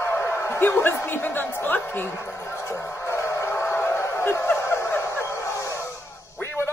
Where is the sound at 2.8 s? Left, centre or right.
Left.